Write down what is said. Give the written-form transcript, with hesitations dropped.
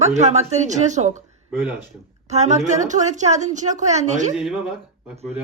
Bak parmaklarını içine sok. Böyle aşkım. Parmaklarını tuvalet kağıdının içine koy anneciğim. Ayrıca elime bak. Bak böyle.